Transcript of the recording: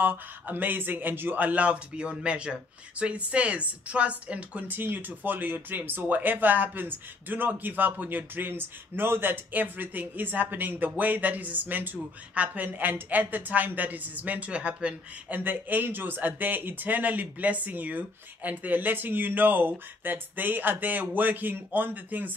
Amazing and you are loved beyond measure. So it says, trust and continue to follow your dreams. So whatever happens, do not give up on your dreams. Know that everything is happening the way that it is meant to happen and at the time that it is meant to happen. And the angels are there eternally blessing you, and they're letting you know that they are there working on the things.